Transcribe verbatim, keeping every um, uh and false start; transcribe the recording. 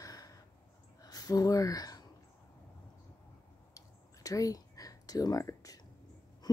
for a tree to emerge.